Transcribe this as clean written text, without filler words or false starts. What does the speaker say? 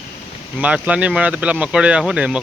માછલા નહીં મળે તો પેલા મકોડે આવું ને.